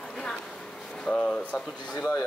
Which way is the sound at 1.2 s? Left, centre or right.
Left.